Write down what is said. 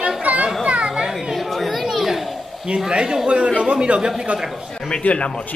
No, no, mira, mientras ellos juegan el robot, mira, os voy a explicar otra cosa. Me he metido en la mochila.